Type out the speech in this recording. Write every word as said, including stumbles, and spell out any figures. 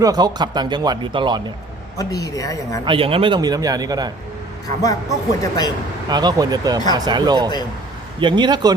ว่าเขาขับต่างจังหวัดอยู่ตลอดเนี่ย ก็ดีเลยฮะอย่างนั้น อ่ะอย่างนั้นไม่ต้องมีน้ำยานี้ก็ได้ ถามว่าก็ควรจะเติม อ่ะก็ควรจะเติม ครับ อ่ะแสนโล ก็ควรจะเติม อย่างนี้ถ้าเกิน